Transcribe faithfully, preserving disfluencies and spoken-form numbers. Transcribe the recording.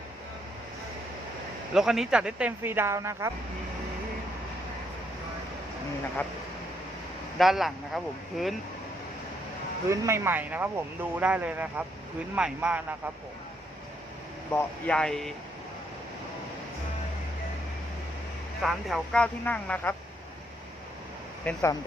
รถคันนี้จัดได้เต็มฟรีดาวน์นะครับ นี่นะครับ ด้านหลังนะครับผมพื้น พื้นใหม่ๆนะครับผมดูได้เลยนะครับ พื้นใหม่มากนะครับผม เบาะใหญ่ สามแถวเก้าที่นั่งนะครับ เป็นสาม